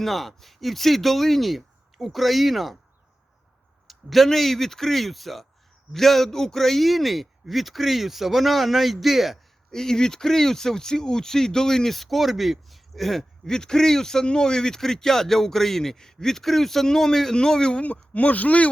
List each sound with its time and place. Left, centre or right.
0.0 s a man's voice: centre
3.8 s a man's voice: centre
9.7 s speech: centre
17.8 s speech: left